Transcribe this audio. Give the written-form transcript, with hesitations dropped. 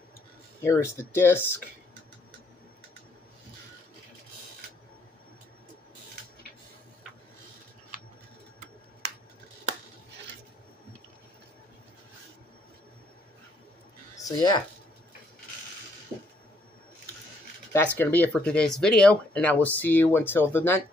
Here is the disc. So yeah, that's going to be it for today's video, and I will see you until the